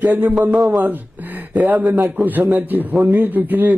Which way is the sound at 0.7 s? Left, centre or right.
Right.